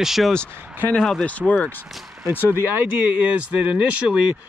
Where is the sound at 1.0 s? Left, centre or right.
Centre.